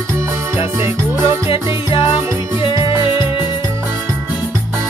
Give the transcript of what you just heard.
Te aseguro que te irá muy bien.